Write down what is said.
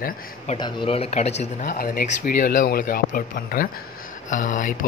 But அது ஒரு வேளை கிடச்சிதுன்னா அதை நெக்ஸ்ட் வீடியோவில் உங்களுக்கு அப்லோட் பண்ணுறேன். இப்போ.